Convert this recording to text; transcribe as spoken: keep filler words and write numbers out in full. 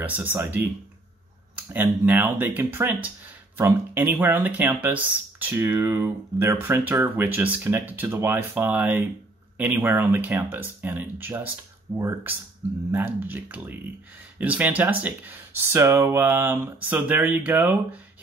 S S I D. And now they can print from anywhere on the campus to their printer, which is connected to the Wi-Fi anywhere on the campus. And it just works magically. It is fantastic. So, um, so there you go.